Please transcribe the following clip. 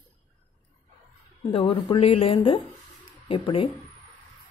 இந்த ஒரு புள்ளியிலேருந்து இப்படி.